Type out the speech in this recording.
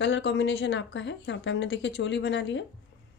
Colour combination आपका है। यहाँ पे हमने देखिए चोली बना ली है।